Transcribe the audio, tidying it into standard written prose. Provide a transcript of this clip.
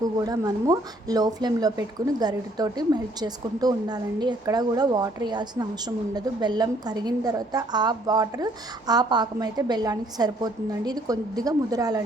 కూడా మనము లో ఫ్లేమ్లో పెట్టుకుని గరిటెతోటి మెల్ట్ చేసుకుంటూ ఉండాలండి. ఎక్కడ కూడా వాటర్ వేయాల్సిన అవసరం ఉండదు. బెల్లం కరిగిన తర్వాత ఆ వాటర్ ఆ పాకం అయితే బెల్లానికి సరిపోతుందండి. ఇది కొద్దిగా ముదరాలండి.